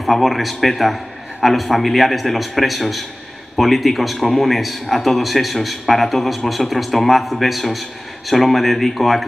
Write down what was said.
Favor, respeta a los familiares de los presos políticos comunes, a todos esos, para todos vosotros tomad besos, solo me dedico a